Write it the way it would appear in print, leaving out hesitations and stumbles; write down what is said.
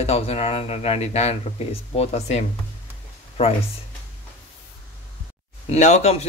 5,999 rupees. Both are same price. Now comes to